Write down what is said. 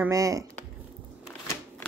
Hermit.